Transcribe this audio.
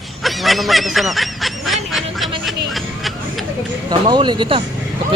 Ano man kita sana? Ngani, anong taman ini? Ta mauli kita.